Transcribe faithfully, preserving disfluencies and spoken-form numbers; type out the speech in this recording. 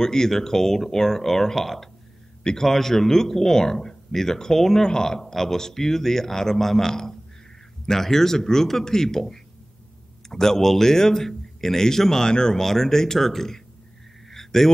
Were either cold or, or hot. Because you're lukewarm, neither cold nor hot, I will spew thee out of my mouth. Now here's a group of people that will live in Asia Minor or modern-day Turkey. They will